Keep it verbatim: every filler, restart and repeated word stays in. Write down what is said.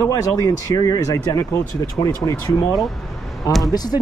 Otherwise, all the interior is identical to the twenty twenty-two model. Um, this is the